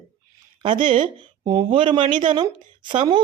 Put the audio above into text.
அது ஒவ்வொரு மனிதனும் சமூக.